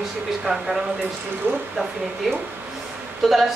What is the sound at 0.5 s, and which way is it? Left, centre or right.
Speech, centre.